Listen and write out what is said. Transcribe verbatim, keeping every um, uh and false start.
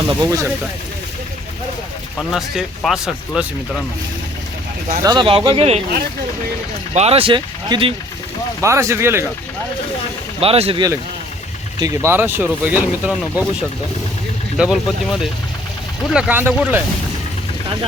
कांदा बघू शकता, पन्नास ते पासष्ट प्लस आहे मित्रांनो. दादा, भाव का गेले? बाराशे. किती? बाराशेच गेले का? बाराशेच गेले का? ठीक आहे, बाराशे रुपये गेले मित्रांनो. बघू शकता, डबल पत्तीमध्ये. कुठला कांदा कुठला आहे?